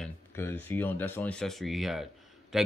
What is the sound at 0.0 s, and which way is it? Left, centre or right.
Speech, centre.